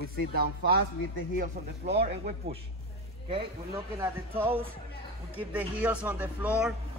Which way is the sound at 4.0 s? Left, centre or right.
Centre.